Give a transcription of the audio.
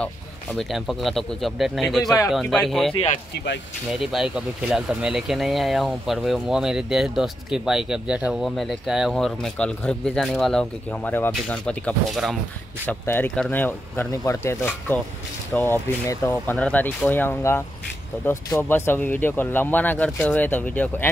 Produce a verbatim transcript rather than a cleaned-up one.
अभी टेम्पो का तो कुछ अपडेट नहीं, देख सकते हो अंदर ही है। आपकी बाइक मेरी बाइक अभी फ़िलहाल तो मैं लेके नहीं आया हूँ, पर वो वो मेरे देश दोस्त की बाइक एफजेड है, वो मैं लेके आया हूँ। और मैं कल घर भी जाने वाला हूँ क्योंकि हमारे वहाँ भी गणपति का प्रोग्राम सब तैयारी करने करनी पड़ती है दोस्तों। तो अभी मैं तो पंद्रह तारीख को ही आऊँगा। तो दोस्तों बस अभी वीडियो को लंबा ना करते हुए तो वीडियो को।